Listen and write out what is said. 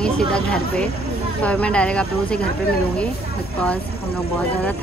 सीधा घर पे। तो मैं डायरेक्ट आप लोगों से घर पे मिलूँगी because हम लोग बहुत ज़्यादा।